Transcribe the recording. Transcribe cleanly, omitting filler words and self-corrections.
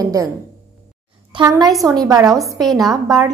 जेनदों। थांनाय सनिबाराव स्पेनआ।